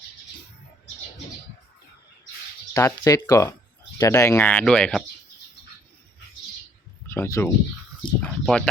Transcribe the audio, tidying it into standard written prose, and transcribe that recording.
ตัดเสร็จก็จะได้งาด้วยครับ ส่วนสูง พอ